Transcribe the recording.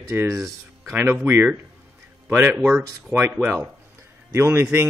Is kind of weird, but it works quite well. The only thing